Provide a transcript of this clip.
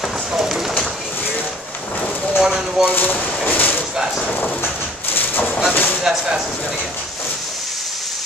It's called here. Put more water in the water balloon, everything goes faster. But this is as fast as it's gonna get.